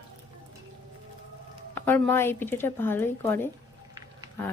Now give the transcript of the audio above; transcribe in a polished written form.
আমার মা এই পিঠেটা ভালোই করে। আর